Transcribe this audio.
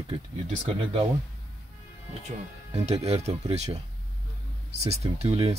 You disconnect that one? Which one? Intake air temperature. System 2 lane.